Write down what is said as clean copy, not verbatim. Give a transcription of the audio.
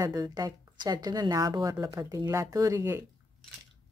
அது சட்டுன்னு ஞாபகம் வரல பார்த்தீங்களா, தூரிகை.